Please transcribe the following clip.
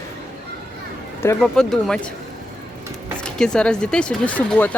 Треба подумати. Скільки зараз дітей? Сьогодні субота.